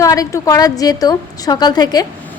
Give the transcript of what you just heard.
আর একটু করা যেত সকাল থেকে।